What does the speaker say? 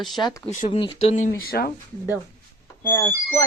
Площадку, щоб ніхто не мішав. Да. Я спать.